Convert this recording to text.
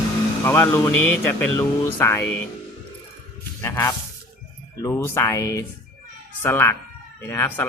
เพราะว่ารูนี้จะเป็นรูใส่ นะครับ รูใส่ สลักนี่นะครับ